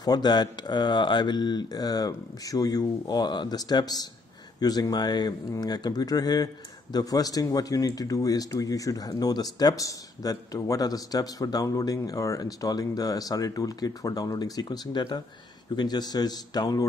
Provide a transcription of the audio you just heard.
For that, I will show you the steps using my computer here. The first thing what you need to do is you should know the steps, that what are the steps for downloading or installing the SRAToolkit for downloading sequencing data. You can just search download